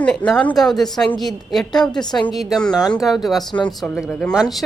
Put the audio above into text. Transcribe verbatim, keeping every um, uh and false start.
நான்காவது சங்கீ எட்டாவது சங்கீதம் நான்காவது வசனம் சொல்லுகிறது, மனுஷ.